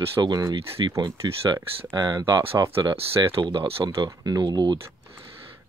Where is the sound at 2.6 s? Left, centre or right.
Right.